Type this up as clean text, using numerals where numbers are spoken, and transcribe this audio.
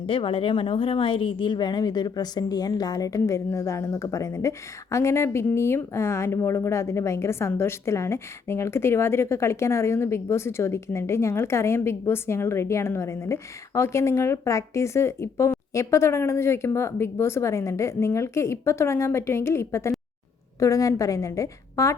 വളരെ മനോഹരമായ രീതിയിൽ വേണം ഇതൊരു പ്രസൻറ്റ് ചെയ്യാൻ, ലാലേട്ടൻ വരുന്നതാണെന്നൊക്കെ പറയുന്നുണ്ട്. അങ്ങനെ ബിന്നിയും അനുമോളും കൂടെ അതിന് ഭയങ്കര സന്തോഷത്തിലാണ്. നിങ്ങൾക്ക് തിരുവാതിരയൊക്കെ കളിക്കാൻ അറിയുമെന്ന് ബിഗ് ബോസ് ചോദിക്കുന്നുണ്ട്. ഞങ്ങൾക്കറിയാം ബിഗ് ബോസ്, ഞങ്ങൾ റെഡിയാണെന്ന് പറയുന്നുണ്ട്. ഓക്കെ, നിങ്ങൾ പ്രാക്ടീസ് ഇപ്പോൾ എപ്പോൾ തുടങ്ങണമെന്ന് ചോദിക്കുമ്പോൾ ബിഗ് ബോസ് പറയുന്നുണ്ട്, നിങ്ങൾക്ക് ഇപ്പോൾ തുടങ്ങാൻ പറ്റുമെങ്കിൽ ഇപ്പം തന്നെ തുടങ്ങാൻ പറയുന്നുണ്ട്. പാട്ട്.